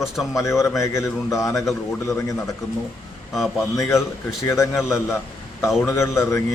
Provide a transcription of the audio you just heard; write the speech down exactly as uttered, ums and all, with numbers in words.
പ്രശ്നം മലയോര മേഖലയിലുണ്ട്. ആനകൾ റോഡിലിറങ്ങി നടക്കുന്നു. പന്നികൾ കൃഷിയിടങ്ങളിലല്ല, ടൗണുകളിലിറങ്ങി.